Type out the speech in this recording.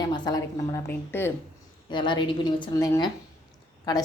மசாலா அரைக்கணும்ல அப்படின்ட்டு இதெல்லாம் ரெடி பண்ணி வச்சுருந்தேங்க.